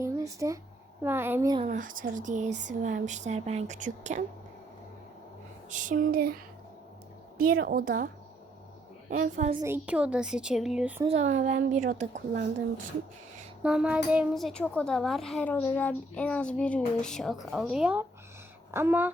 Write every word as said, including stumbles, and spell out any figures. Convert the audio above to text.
De ve Emir Anahtarı diye isim vermişler ben küçükken. Şimdi bir oda, en fazla iki oda seçebiliyorsunuz ama ben bir oda kullandığım için. Normalde evimizde çok oda var. Her odada en az bir ışık alıyor. Ama.